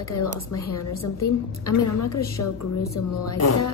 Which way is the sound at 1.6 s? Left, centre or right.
Left.